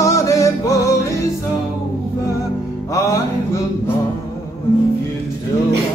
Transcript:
Carnival is over, I will love you till.